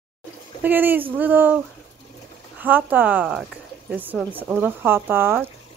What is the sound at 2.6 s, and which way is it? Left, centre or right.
Speech, centre.